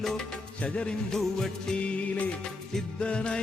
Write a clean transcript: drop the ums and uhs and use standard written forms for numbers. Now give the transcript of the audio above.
ഷജറിൻ ചുവട്ടിയിലെ സിദ്ധനായി.